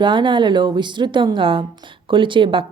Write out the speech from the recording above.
పురాణాలలో విస్తృతంగా కొలిచే.